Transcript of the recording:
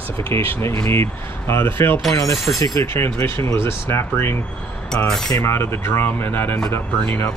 Specification that you need. The fail point on this particular transmission was this snap ring came out of the drum, and that ended up burning up.